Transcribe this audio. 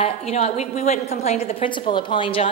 You know, we went and complained to the principal at Pauline